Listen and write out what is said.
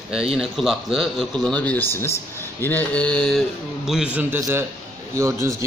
Yine kulaklığı kullanabilirsiniz. Yine bu yüzünde de gördüğünüz gibi.